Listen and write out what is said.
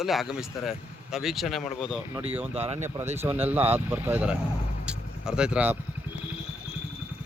ಆಗಮಿಸ್ತಾರೆ. ತಾವು ವೀಕ್ಷಣೆ ಮಾಡ್ಬೋದು ನೋಡಿ, ಈ ಒಂದು ಅರಣ್ಯ ಪ್ರದೇಶವನ್ನೆಲ್ಲ ಆದ್ ಬರ್ತಾ ಇದ್ದಾರೆ. ಅರ್ಥ ಆಯ್ತಾ?